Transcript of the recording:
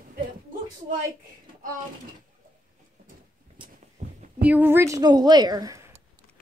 It looks like the original lair.